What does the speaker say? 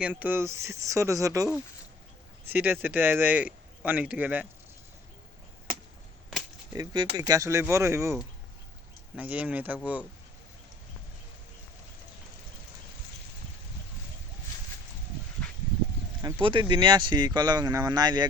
কিন্তু ছোট ছোট ছিটে ছিটে যায় অনেক করে। এই পেঁপে কি আসলে বড় হইব নাকি এমনি থাকবো? আমি প্রতিদিনই আসি কলা বাগানে, আমার নাইলে।